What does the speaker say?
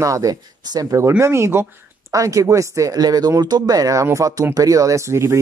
Sempre col mio amico. Anche queste le vedo molto bene. Avevamo fatto un periodo adesso di ripetizione.